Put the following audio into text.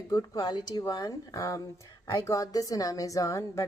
Good quality one. I got this in Amazon, but